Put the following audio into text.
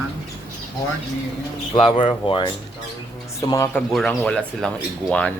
Horn ni Flower horn. So mga kagurang, wala silang iguana.